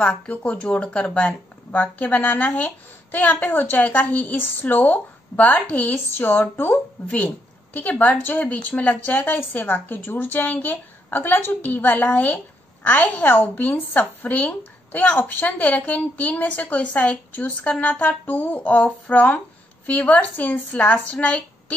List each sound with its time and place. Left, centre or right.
0.0 s a woman's voice: centre